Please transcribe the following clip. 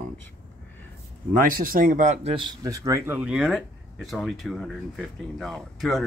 Nicest thing about this great little unit, it's only $215.